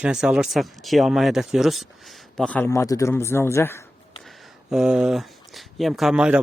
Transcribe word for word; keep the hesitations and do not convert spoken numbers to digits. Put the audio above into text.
Makinesi alırsak ki almayı hedefliyoruz. Bakalım maddi durumumuz ne olacak. Ee, yem kalmayı da.